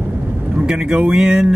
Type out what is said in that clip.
I'm gonna go in.